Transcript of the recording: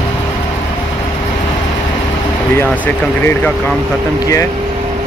अभी यहाँ से कंक्रीट का काम ख़त्म किया है।